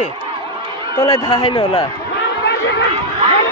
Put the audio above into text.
तँलाई थाहा छैन होला।